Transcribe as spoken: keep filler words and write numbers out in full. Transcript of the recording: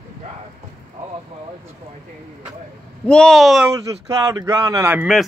I lost my license, so I can't either way. Whoa, that was just cloud to ground and I missed.